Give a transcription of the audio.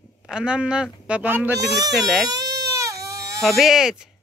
Anamla babamla birlikteler. Hobbit.